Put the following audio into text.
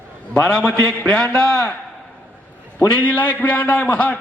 बारामती एक ब्रँड आहे, पुणे जिल्हा एक ब्रँड आहे, महाड.